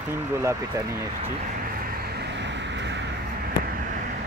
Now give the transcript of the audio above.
তিন গোলাপ এটা নিয়ে এসেছি।